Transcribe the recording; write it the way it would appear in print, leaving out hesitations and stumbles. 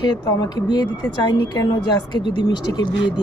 তো আমাকে বিয়ে দিতে চায়নি কেন যে আজকে যদি মিষ্টিকে বিয়ে দিই।